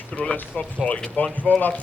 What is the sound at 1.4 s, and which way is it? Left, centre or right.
Speech, left.